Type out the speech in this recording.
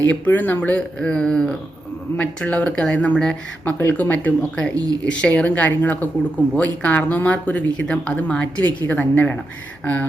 എപ്പോഴും നമ്മൾ മറ്റുള്ളവർക്ക്, അതായത് നമ്മുടെ മക്കൾക്കും മറ്റും ഒക്കെ ഈ ഷെയറും കാര്യങ്ങളൊക്കെ കൊടുക്കുമ്പോൾ ഈ കാർന്നോന്മാർക്കൊരു വിഹിതം അത് മാറ്റി വയ്ക്കുക തന്നെ വേണം.